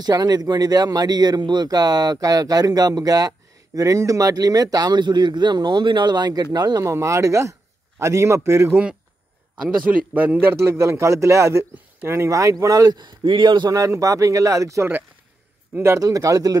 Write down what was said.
சென எதுக்க வேண்டியது மடி எறும்பு கருங்காம்புங்க. இது ரெண்டு மாட்டுலேயுமே தாமணி சுழி இருக்குது. நம்ம நோம்பினாலும் வாங்கி கட்டினாலும் நம்ம மாடுக அதிகமாக பெருகும். அந்த சுழி இப்போ இந்த இடத்துல இருக்குதெல்லாம் கழுத்தில் அது நீங்கள் வாங்கிட்டு போனாலும் வீடியோவில் சொன்னாருன்னு பார்ப்பீங்கல்ல, அதுக்கு சொல்கிறேன். இந்த இடத்துல இந்த கழுத்தில்.